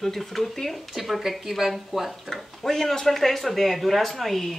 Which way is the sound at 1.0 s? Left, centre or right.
Centre.